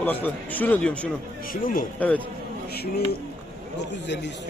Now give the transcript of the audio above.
Kulaklı. Şunu diyorum, şunu. Şunu mu? Evet. Şunu 950 istiyor.